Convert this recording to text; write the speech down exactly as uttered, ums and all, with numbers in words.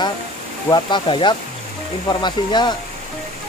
Buat Pak Dayat, informasinya.